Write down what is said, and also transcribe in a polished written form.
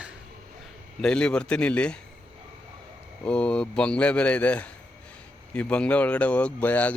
Daily ಬರ್ತೀನಿ ಇಲ್ಲಿ. ಓ, ಬಂಗ್ಲೆ ಬೇರೆ ಇದೆ. ಈ ಬಂಗ್ಲೆ ಒಳಗಡೆ ಹೋಗಕ್ಕೆ ಭಯ.